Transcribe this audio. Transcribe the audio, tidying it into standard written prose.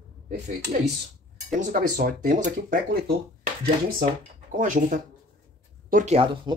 Perfeito. E é isso. Temos o cabeçote, temos aqui o pré-coletor de admissão com a junta torqueado no